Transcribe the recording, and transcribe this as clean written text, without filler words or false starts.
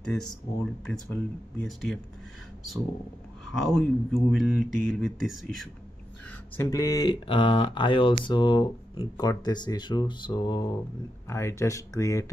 this old principal BSDF. So how you will deal with this issue? Simply, I also got this issue, so I just